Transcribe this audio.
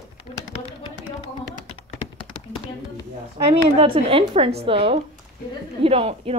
Wouldn't it be Oklahoma? And Kansas? Maybe, yeah, I mean, that's an inference, though. It is an You don't.